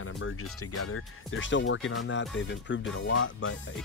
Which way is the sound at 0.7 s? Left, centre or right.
Left.